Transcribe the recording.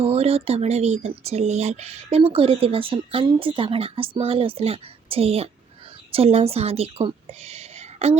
ഓരോ തവണ വീതം ചൊല്ലിയാൽ നമുക്കൊരു ദിവസം 5 തവണ അസ്മാഉൽ ഹുസ്ന ചൊല്ലാൻ സാധിക്കും. അങ്ങനെ.